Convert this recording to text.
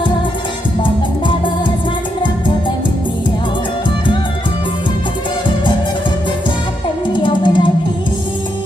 บอกกันแม่เบอร์ฉันรักเธอเต็มเหนียว เต็มเหนียวไปเลยพี่